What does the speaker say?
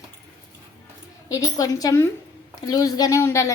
ఇది కొంచెం లూజ్గానే ఉండాలి.